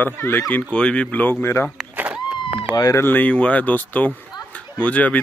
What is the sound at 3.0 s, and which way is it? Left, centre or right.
Speech, left.